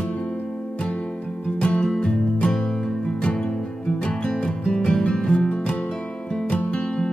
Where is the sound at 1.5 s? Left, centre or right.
Left.